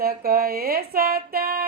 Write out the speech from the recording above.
કહે સત.